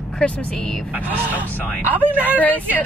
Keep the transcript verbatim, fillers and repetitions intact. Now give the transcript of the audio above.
Christmas Eve. At the stop sign. I'll be mad if they get